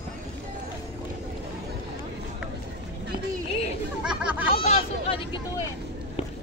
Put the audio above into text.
Aku gak suka digituin.